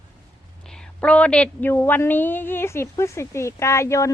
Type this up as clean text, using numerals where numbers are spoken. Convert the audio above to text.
โปรเด็ดอยู่วันนี้ 20 พฤศจิกายน